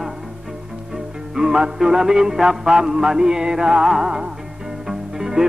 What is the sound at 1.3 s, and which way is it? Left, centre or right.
Music, centre.